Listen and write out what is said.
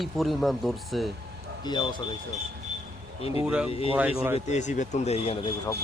পরিমাণ ধরছে। কি অবস্থা দেখছো? পুরা গড়াই গড়াই। এসি বেতন দেয় এখানে দেখো সব।